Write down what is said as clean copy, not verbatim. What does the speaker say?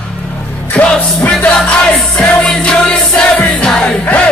Cups with the ice, and we do this every night. Hey.